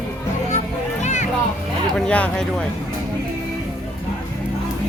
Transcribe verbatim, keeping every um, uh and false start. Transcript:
อันนี้เพิ่นย่างให้ด้วย